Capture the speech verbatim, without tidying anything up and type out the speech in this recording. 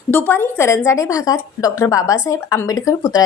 दुपारी करंजाडे भागात डॉक्टर बाबासाहेब आंबेडकर पुतळ्या.